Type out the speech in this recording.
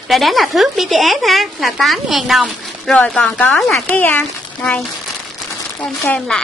Rồi đến là thước BTS ha, là 8.000 đồng. Rồi còn có là cái đây, em xem là.